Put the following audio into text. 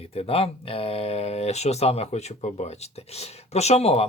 Да? Що саме хочу побачити. Про що мова?